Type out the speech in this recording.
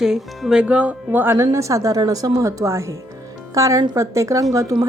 वेगळं व अनन्यसाधारण असं महत्त्व आहे, कारण प्रत्येक रंग तुम्हाला.